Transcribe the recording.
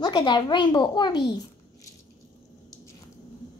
Look at that rainbow Orbeez.